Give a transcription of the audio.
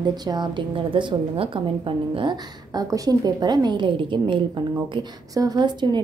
வந்துச்சா அப்படிங்கிறத சொல்லுங்கள், கமெண்ட் பண்ணுங்கள். கொஷின் பேப்பரை மெயில் ஐடிக்கு மெயில் பண்ணுங்கள். Okay, so first unit.